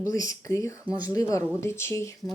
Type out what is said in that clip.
Близьких, можливо, родичей.